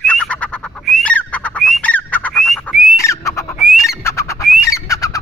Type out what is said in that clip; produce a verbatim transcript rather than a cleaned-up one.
(no speech)